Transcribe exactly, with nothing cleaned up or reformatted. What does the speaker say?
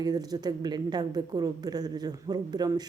ಇದ್ರ ಜೊತೆಗೆ ಬ್ಲೆಂಡ್ ಆಗಬೇಕು ರುಬ್ಬಿರೋದ್ರ ಜೊ ರುಬ್ಬಿರೋ ಮಿಶ್ರಣ.